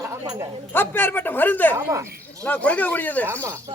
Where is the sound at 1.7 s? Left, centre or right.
Right.